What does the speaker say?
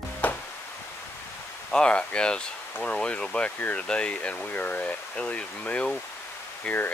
Alright guys, Winter Weasel back here today, and we are at Ellie's Mill here.